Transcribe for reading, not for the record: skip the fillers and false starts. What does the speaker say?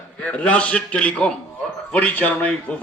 Rashed telecom, পরিচালনায়।